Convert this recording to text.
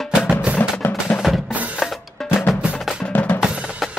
(no speech)